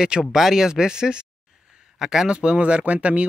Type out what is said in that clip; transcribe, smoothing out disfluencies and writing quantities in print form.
Hecho varias veces. Acá nos podemos dar cuenta, amigos.